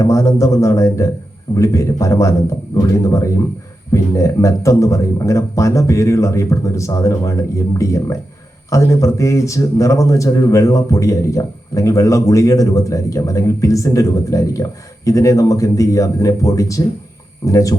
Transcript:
പരമാനന്ദം എന്നാണ് അതിൻ്റെ വിളിപ്പേര്. പരമാനന്ദം വിളി എന്ന് പറയും, പിന്നെ മെത്തെന്ന് പറയും. അങ്ങനെ പല പേരുകൾ അറിയപ്പെടുന്ന ഒരു സാധനമാണ് MDMA. അതിന് പ്രത്യേകിച്ച് നിറമെന്ന് വെച്ചാൽ ഒരു വെള്ള പൊടിയായിരിക്കാം, അല്ലെങ്കിൽ വെള്ള ഗുളികയുടെ രൂപത്തിലായിരിക്കാം, അല്ലെങ്കിൽ പിൽസിൻ്റെ രൂപത്തിലായിരിക്കാം. ഇതിനെ നമുക്ക് എന്ത് ചെയ്യാം? ഇതിനെ പൊടിച്ച് ഇതിനെ